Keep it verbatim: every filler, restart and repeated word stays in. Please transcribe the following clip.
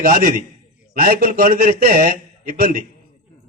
కాదు ఇది. నాయకులు కళ్ళు తెరిస్తే ఇబ్బంది.